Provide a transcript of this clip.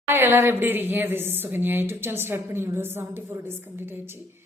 Hi, எல்லாரும் எப்படி இருக்கீங்க? This is Sukanya. YouTube channel start பண்ணி 74 டேஸ் கம்ப்ளீட் ஆயிடுச்சு.